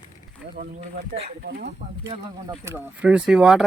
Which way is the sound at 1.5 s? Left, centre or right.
Right.